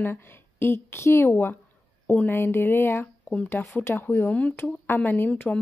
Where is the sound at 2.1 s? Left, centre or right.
Left.